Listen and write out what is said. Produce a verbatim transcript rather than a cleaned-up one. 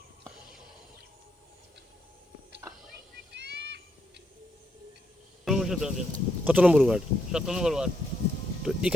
কত নম্বর ওয়ার্ড? সত্তর নম্বর ওয়ার্ড। তো।